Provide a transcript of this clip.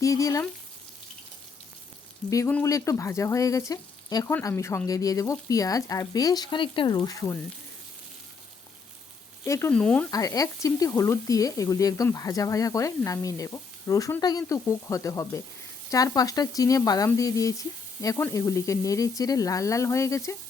দিয়ে দিলাম। বেগুনগুলো একটু ভাজা হয়ে গেছে। এখন আমি সঙ্গে দিয়ে দেবো পেঁয়াজ আর বেশ খানিকটা রসুন, একটু নুন আর এক চিমটি হলুদ দিয়ে এগুলি একদম ভাজা ভাজা করে নামিয়ে নেব। রসুনটা কিন্তু কুক হতে হবে। 4-5টা চিনে বাদাম দিয়ে দিয়েছি। এখন এগুলিকে নেড়ে চেড়ে লাল লাল হয়ে গেছে।